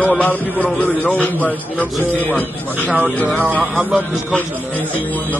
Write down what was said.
A lot of people don't really know, like, you know what I'm saying, like my character, how I love this culture, man. You know